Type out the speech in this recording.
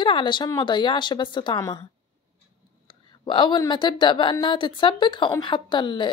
علشان ما اضيعش بس طعمها. وأول ما تبدأ بقى انها تتسبك هقوم حاطه.